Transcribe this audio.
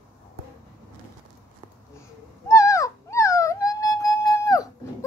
No, no, no, no, no, no, no.